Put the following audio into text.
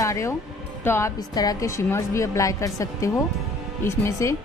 चाह रहे हो तो आप इस तरह के शिमर्स भी अप्लाई कर सकते हो इसमें से।